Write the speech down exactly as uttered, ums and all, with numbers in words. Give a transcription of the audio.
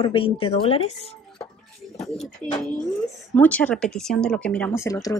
Por veinte dólares. Mucha repetición de lo que miramos el otro